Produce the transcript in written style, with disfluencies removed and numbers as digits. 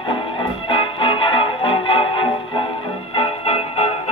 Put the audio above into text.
(no speech)